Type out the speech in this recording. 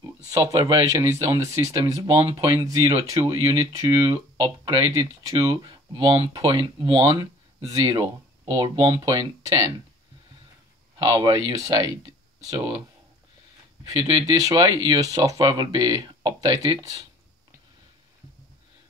Software version is on the system is 1.02. You need to upgrade it to 1.10 or 1.10, however you say it. So if you do it this way, your software will be updated.